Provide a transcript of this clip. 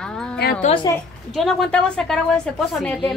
Entonces, yo no aguantaba sacar agua de ese pozo.